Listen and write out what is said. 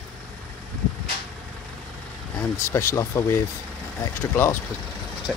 And the special offer with extra glass protection.